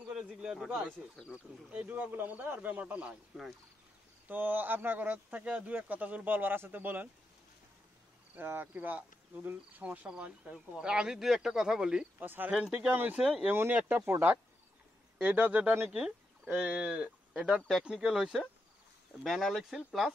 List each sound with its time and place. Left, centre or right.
0.1 s speech: centre
4.3 s speech: right
8.4 s speech: right; by 12.1 s centre
12.2 s speech: right
15.1 s speech: centre
15.9 s speech: centre